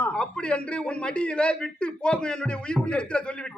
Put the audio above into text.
அப்படி என்று உன் மடியில விட்டு போகும் என்னுடைய உயிர் உன்னிடத்துல சொல்லிவிட்டு.